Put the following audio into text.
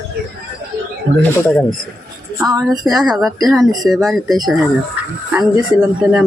কত টাকা নিচ্ছে? আমার কাছে 1000 টাকা নিছে বাড়িতে এসে। আমি গেছিলাম তাহলে।